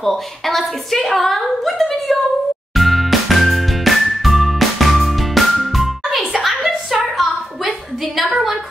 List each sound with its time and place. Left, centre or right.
0.0 s speech: centre
2.7 s music: centre
6.4 s a sound: centre
8.2 s speech: centre